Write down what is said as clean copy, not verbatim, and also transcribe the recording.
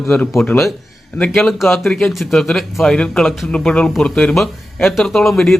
റിപ്പോർട്ടുകൾ. എന്തൊക്കെയാണ് കാത്തിരിക്കാൻ ചിത്രത്തിന് ഫൈനൽ കളക്ഷൻ റിപ്പോർട്ടുകൾ പുറത്തു വരുമ്പോൾ എത്രത്തോളം വലിയ